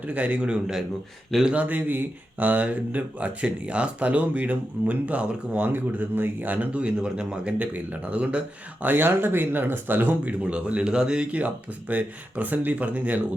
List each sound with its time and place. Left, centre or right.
0.1 s speech: right
1.3 s a man's voice: centre
1.5 s speech: right
5.7 s speech: right
6.9 s speech: centre
7.6 s speech: right
8.9 s speech: right
10.5 s a man's voice: right
11.3 s speech: right